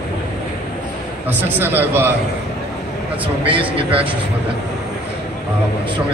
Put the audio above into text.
Now, since then, I've had some amazing adventures with it. Strung